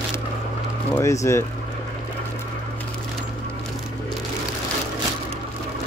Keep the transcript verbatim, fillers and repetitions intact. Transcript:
What is it?